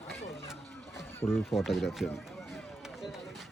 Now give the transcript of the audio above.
Full ഫോട്ടോഗ്രാഫിയാണ്.